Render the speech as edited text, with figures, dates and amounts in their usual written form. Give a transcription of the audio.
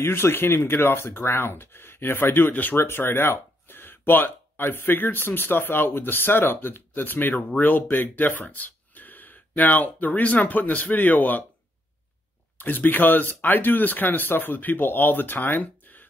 Usually can't even get it off the ground. And if I do, it just rips right out. But I figured some stuff out with the setup that's made a real big difference. Now, the reason I'm putting this video up is because I do this kind of stuff with people all the time.